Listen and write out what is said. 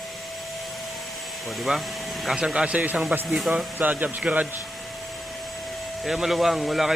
O, di ba? Kasyang-kasya yung isang bus dito sa Jobs Garage. Kaya maluwang, wala.